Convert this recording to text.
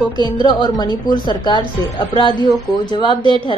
को केंद्र और मणिपुर सरकार से अपराधियों को जवाबदेह।